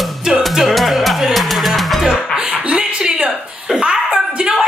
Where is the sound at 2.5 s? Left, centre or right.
Right.